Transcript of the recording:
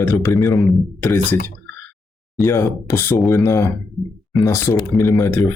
приміром 30. Я посовую на 40 мм.